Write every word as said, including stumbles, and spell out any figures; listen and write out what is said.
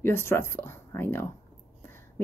You're stressful, I know.